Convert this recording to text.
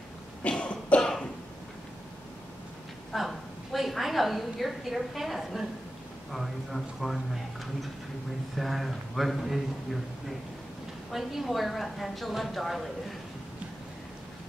Oh, wait, I know you. You're Peter Pan. Oh, you're not going to take my saddle. What is your name? Wendy Moira Angela Darling.